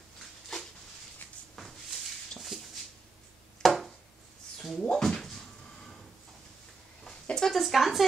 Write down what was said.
Okay. So. Jetzt wird das Ganze